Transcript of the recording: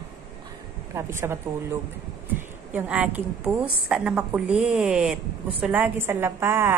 Grabe siya matulog. Yung aking pusa na makulit. Gusto lagi sa labas.